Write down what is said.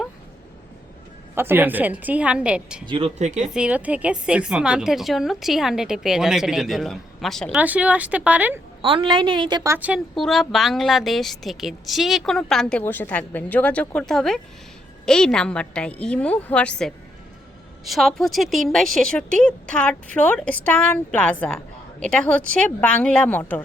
কত বলছেন? 300। 0 থেকে 0 থেকে 6 মান্থের জন্য 300-এ পেয়ে যাচ্ছেন এগুলো। মাশাআল্লাহ। সরাসরিও আসতে পারেন, অনলাইনে নিতে পারছেন পুরো বাংলাদেশ থেকে, যে কোনো প্রান্তে বসে থাকবেন। যোগাযোগ করতে হবে এই নাম্বারটায়, ইমো, হোয়াটসঅ্যাপ। শপ হচ্ছে 3/66, third floor, eastern plaza. এটা হচ্ছে বাংলা মোটর।